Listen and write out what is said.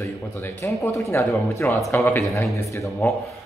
ということで、健康トキナではもちろん扱うわけじゃないんですけども、